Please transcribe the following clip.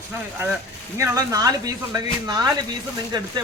അത് ഇങ്ങനെയുള്ള 4 പീസ് ഉണ്ടെങ്കിൽ ഈ 4 പീസ് നിങ്ങൾക്ക് എടുത്തേ.